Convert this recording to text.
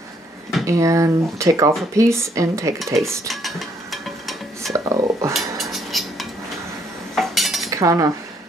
And take off a piece and take a taste. So, kind of.